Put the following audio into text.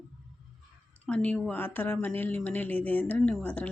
ನೀವು ಆ ಥರ ಮನೇಲಿ ನಿಮ್ಮ ಮನೇಲಿ ಇದೆ ಅಂದರೆ ನೀವು ಅದರಲ್ಲಿ.